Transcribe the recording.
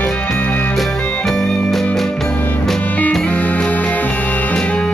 (no speech)